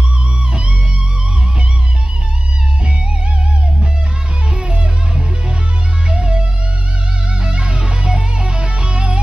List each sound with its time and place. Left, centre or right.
0.5 s music: right
4.6 s music: right
7.4 s music: right